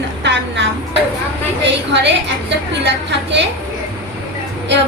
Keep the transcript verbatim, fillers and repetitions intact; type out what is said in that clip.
তার নাম। এই ঘরে একটা পিলার থাকে।